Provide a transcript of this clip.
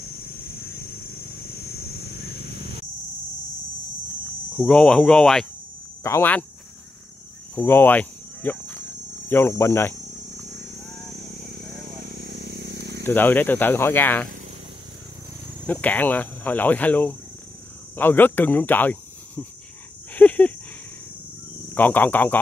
Hugo rồi, Hugo rồi. Còn không anh? Hugo rồi. Vô lục bình rồi. Từ từ để từ từ hỏi ra. Nước cạn mà, thôi lội ra luôn. Lôi rớt cừng luôn trời. Còn.